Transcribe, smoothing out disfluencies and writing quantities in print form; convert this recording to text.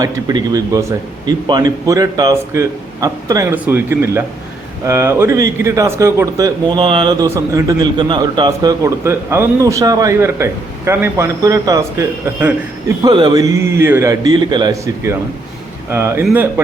മാറ്റിപ്പിടിക്കും big ബോസെ. ഈ പണിപ്പുര task അത്ര അങ്ങോട്ട് സൂഹിക്കുന്നില്ല. ഒരു വീക്കിന്റെ ടാസ്ക് കൊടുത്ത് 3-4 ദിവസം നീണ്ടു നിൽക്കുന്ന ഒരു ടാസ്ക് കൊടുത്ത് അതൊന്ന് ഉഷാറായി വരട്ടെ. കാരണം ഈ പണിപ്പുര ടാസ്ക് ഇപ്പോൾ വലിയൊരു അടിയിൽ കലാശിച്ചിരിക്കുകയാണ്. ഇന്ന്.